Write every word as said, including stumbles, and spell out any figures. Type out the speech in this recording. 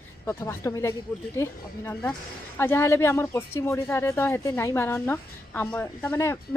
ପ୍ରଥମାଷ୍ଟମୀ ଲାଗି ଗୁଡୁଟେ ଅଭିନନ୍ଦନ। ଆଉ ଯାହା ହେଲେ ବି ଆମର ପଶ୍ଚିମ ଓଡ଼ିଶାରେ ତ ହେତେ ନାଇଁ ମାନନ ଆମ ତାମାନେ।